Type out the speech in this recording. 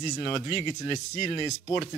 Дизельного двигателя сильно испортит